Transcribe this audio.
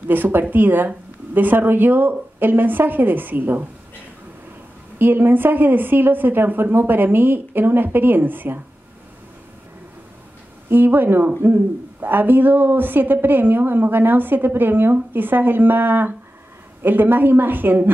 De su partida, desarrolló el mensaje de Silo. Y el mensaje de Silo se transformó para mí en una experiencia. Y bueno, ha habido 7 premios, hemos ganado 7 premios, quizás el de más imagen.